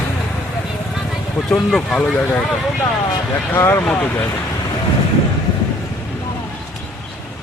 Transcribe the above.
প্রচণ্ড ভালো জায়গা এটা, দেখার মতো জায়গা।